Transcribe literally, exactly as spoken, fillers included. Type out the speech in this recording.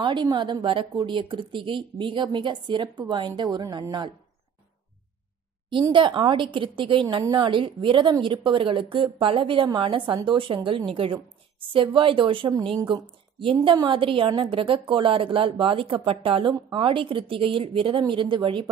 ஆடி மாதம் வரக்கூடிய கிருத்திகை மிக மிக சிறப்பு வாய்ந்த ஒரு நன்னாள். இந்த ஆடி கிருத்திகை நன்னாளில் விரதம் இருப்பவர்களுக்கு பலவிதமான சந்தோஷங்கள் நிகழும். செவ்வாய் தோஷம் நீங்கும். எந்த மாதிரியான கிரக கோளாறுகளால் பாதிக்கப்பட்டாலும் ஆடி கிருத்திகையில் விரதம் இருந்து வழிப.